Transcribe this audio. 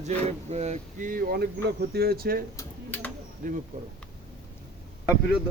যে কি অনেকগুলো ক্ষতি হয়েছে, রিমুভ করো। প্রিয়।